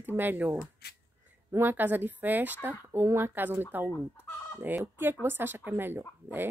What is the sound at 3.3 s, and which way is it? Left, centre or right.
Speech, right.